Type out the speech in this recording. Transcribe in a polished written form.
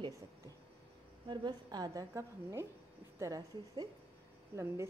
ले सकते हैं। और बस आधा कप हमने इस तरह से इसे लंबे।